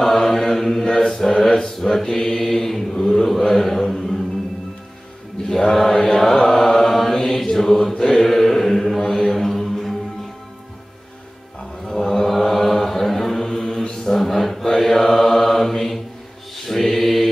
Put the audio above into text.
Saraswati गुरुवरं ध्यायामि ज्योतिर्मयम्। आवाहनं समर्पयामि। श्री।